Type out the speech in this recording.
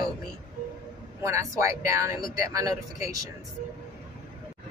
Me when I swiped down and looked at my notifications.